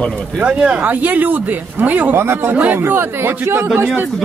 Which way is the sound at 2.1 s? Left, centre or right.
Right.